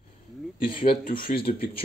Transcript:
If you had to freeze the picture.